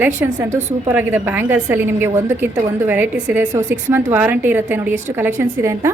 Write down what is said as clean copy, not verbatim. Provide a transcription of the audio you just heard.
Collections ಅಂತೂ super ಆಗಿದೆ. Bangles ಅಲ್ಲಿ ನಿಮಗೆ ಒಂದಕ್ಕಿಂತ ಒಂದು ವೆರೈಟೀಸ್ ಇದೆ. So 6 month warranty ಇರುತ್ತೆ. ನೋಡಿ, ಎಷ್ಟು ಕಲೆಕ್ಷನ್ಸ್ ಇದೆ ಅಂತ.